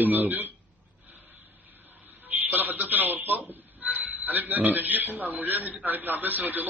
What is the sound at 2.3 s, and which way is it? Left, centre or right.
A man's voice, right.